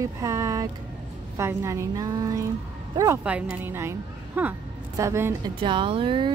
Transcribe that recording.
Pack, $5.99. They're all $5.99. Huh. $7.